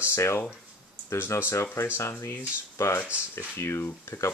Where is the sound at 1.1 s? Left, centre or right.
Left.